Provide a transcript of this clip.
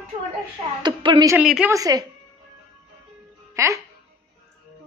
थोड़ा सा। तो परमिशन ली थी मुझसे? हैं?